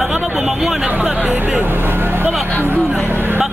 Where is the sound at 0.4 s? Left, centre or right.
Centre.